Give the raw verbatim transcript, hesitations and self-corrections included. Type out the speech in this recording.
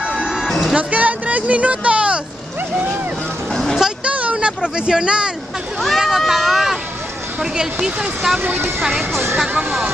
Nos quedan tres minutos. Soy toda una profesional. Es muy agotador porque el piso está muy disparejo, está como...